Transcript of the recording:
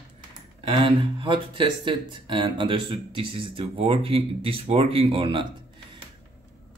And how to test it and understood this is the working, this working or not.